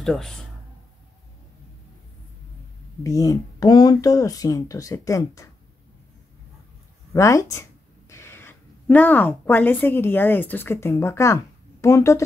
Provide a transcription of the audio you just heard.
2. Bien, punto 270. Right? Now, ¿cuál le seguiría de estos que tengo acá? Punto.